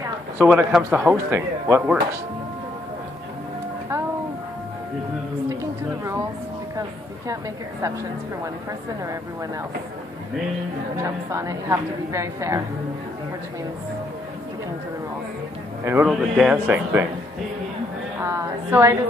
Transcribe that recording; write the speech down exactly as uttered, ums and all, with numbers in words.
So when it comes to hosting, what works? Oh, sticking to the rules, because you can't make exceptions for one person or everyone else you know, jumps on it. You have to be very fair, which means sticking to the rules. And what about the dancing thing? Uh, so I